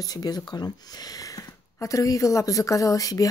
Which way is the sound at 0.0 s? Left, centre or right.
Left.